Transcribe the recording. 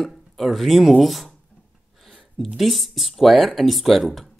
Remove this square and square root.